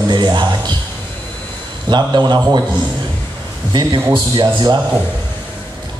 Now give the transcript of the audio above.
Mbele ya haki. Labda unahoji, vipi kuhusu jahazi lako?